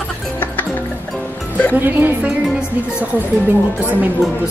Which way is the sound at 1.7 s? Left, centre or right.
Right.